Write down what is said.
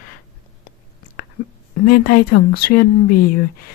Nên thay thường xuyên vì.